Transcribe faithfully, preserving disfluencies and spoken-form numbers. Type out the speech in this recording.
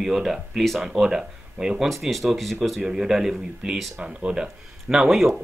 Reorder, place an order. When your quantity in stock is equal to your reorder level, you place an order. Now, when your